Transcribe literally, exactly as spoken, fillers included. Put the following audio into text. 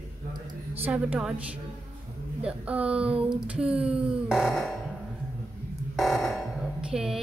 Sabotage the O two. Okay.